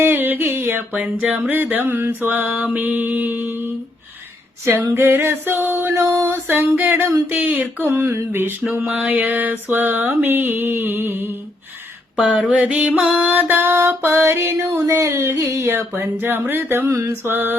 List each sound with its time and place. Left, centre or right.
0.0 s a sound: right
0.9 s a sound: right
1.5 s mantra: right
4.9 s music: right
7.0 s music: right
7.3 s mantra: right
7.8 s a sound: right
8.3 s music: right
8.7 s mantra: right
12.1 s a sound: right
13.2 s mantra: right
13.7 s music: right
16.0 s music: right